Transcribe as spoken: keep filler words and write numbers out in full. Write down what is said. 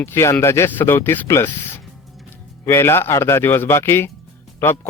उंची अंदाजे सदोतीस प्लस. व्यायला आठ दहा दिवस बाकी. टॉप.